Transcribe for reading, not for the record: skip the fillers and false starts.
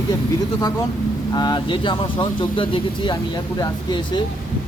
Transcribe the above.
থেকে বিরত থাকুন। আর যেটা আমার স্বয়ং চোখ দিয়ে দেখেছি আমি এয়ারপোর্টে আজকে এসে।